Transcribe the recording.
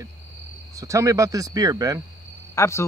So tell me about this beer, Ben. Absolutely.